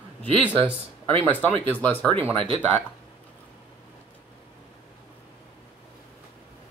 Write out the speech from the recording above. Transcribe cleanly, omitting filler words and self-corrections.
Jesus. I mean, my stomach is less hurting when I did that.